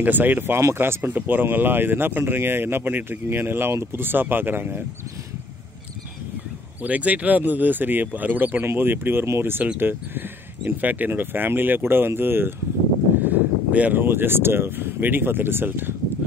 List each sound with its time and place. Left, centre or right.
0.0 s speech: right
6.8 s speech: centre